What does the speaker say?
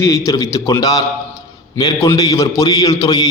தெரிவித்துக் கொண்டார். மேற்கொண்டு இவர் பொறியியல் துறையை